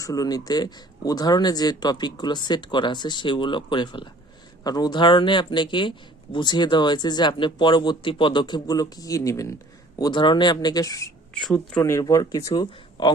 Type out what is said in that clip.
অনুশীলনীতে উদাহরণে যে টপিকগুলো সেট করা আছে সেগুলো করে ফেলা। কারণ উদাহরণে আপনাকে বুঝিয়ে দেওয়া হয়েছে যে আপনি পরবর্তী পদক্ষেপগুলো কি কি নেবেন। উদাহরণে আপনাকে সূত্র নির্ভর কিছু।